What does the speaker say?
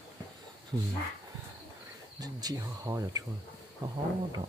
Ntsim ntsim ho ho cov tshuaj, ho ho rau.